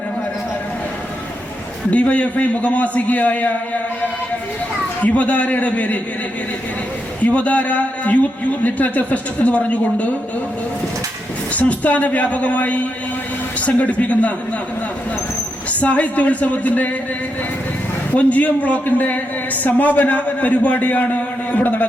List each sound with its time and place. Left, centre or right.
1.9 s a man's voice: left
5.0 s a man's voice: left
7.2 s a man's voice: left
11.5 s a man's voice: left
15.7 s a man's voice: left
18.1 s a man's voice: left